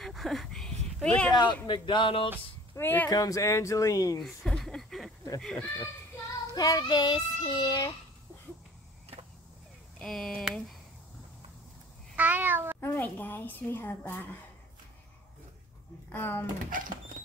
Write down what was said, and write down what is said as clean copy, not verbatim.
Look out, McDonald's. Here comes Angeline's. We have this here. And alright guys, we have